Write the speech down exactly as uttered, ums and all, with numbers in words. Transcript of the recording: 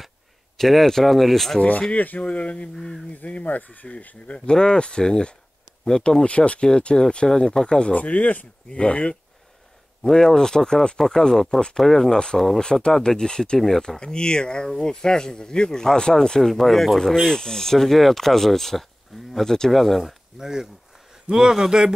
Теряет рано листву. А ты черешню даже не, не, не занимаешься черешней, да? Здрасте. Нет. На том участке я тебе вчера не показывал. Черешню? Нет. Да. Ну, я уже столько раз показывал, просто поверь на слово. Высота до десяти метров. Нет, а вот саженцев нет уже? А саженцев, избави Боже. Сергей отказывается. Mm. Это тебя, наверное. Наверное. Ну ладно, дай.